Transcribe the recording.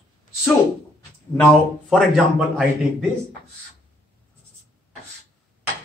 So now, for example, I take this.